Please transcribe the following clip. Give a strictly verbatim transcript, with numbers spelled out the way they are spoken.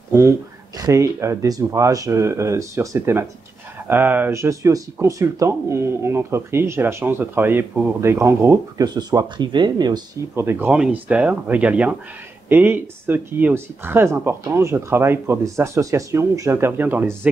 On crée euh, des ouvrages euh, sur ces thématiques. Euh, je suis aussi consultant en, en entreprise. J'ai la chance de travailler pour des grands groupes, que ce soit privés, mais aussi pour des grands ministères régaliens. Et ce qui est aussi très important, je travaille pour des associations, j'interviens dans les